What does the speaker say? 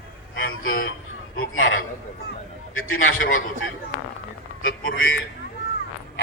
महंत ढोक महाराज, हे तीन आशीर्वाद होतील. तत्पूर्वी.